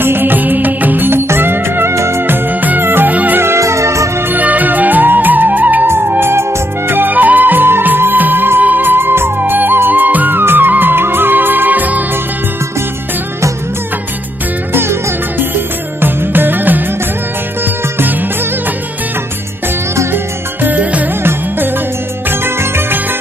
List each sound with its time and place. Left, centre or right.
0.0 s music: right
2.2 s music: right
3.1 s music: right
3.5 s music: right
4.3 s music: right
5.9 s music: right
14.7 s music: right
20.6 s music: right
21.2 s music: right